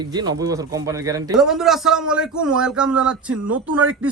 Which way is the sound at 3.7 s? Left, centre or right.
Right.